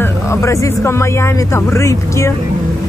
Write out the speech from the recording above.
В бразильском Майами там рыбки.